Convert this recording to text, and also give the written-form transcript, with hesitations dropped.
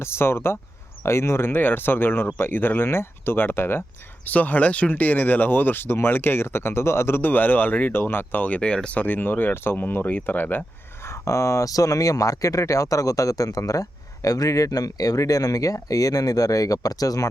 2500ರಿಂದ 2700 ರೂಪಾಯಿ ಇದರಲ್ಲೇ ತೂಗಾಡ್ತಾ ಇದೆ. ಸೊ ಹಳೆ ಶುಂಠಿ ಏನಿದೆ ಅಲ್ಲ, ಹೋದ ವರ್ಷದ್ದು ಮೊಳಕೆ ಆಗಿರ್ತಕ್ಕಂಥದ್ದು, ಅದ್ರದ್ದು value already down ಆಗ್ತಾ ಹೋಗಿದೆ. 2200, 2300 ಈ ಥರ ಇದೆ. ಸೊ ನಮಗೆ ಮಾರ್ಕೆಟ್ ರೇಟ್ ಯಾವ ಥರ ಗೊತ್ತಾಗುತ್ತೆ ಅಂತಂದರೆ, ಎವ್ರಿ ಡೇ ನಮಗೆ ಏನೇನಿದ್ದಾರೆ ಈಗ ಪರ್ಚೇಸ್.